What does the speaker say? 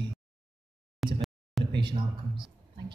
to better patient outcomes. Thank